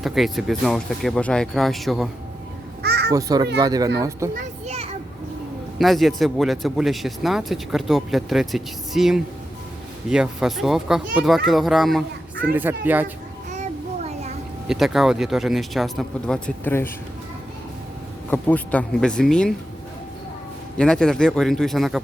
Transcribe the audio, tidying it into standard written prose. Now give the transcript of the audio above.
Такий собі, знову ж таки, бажає кращого. По 42,90. У нас є цибуля, цибуля 16, картопля 37, є в фасовках по 2 кг 75. І така от є теж нещасна по 23 ж. Капуста без змін. Я навіть завжди орієнтуюся на капусту.